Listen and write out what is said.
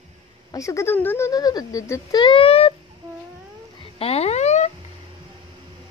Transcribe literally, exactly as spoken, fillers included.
Ay, sugad dun dun dun dun dun dun dun. Ah?